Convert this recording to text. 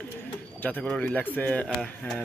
যাতে করে রিল্যাক্সে।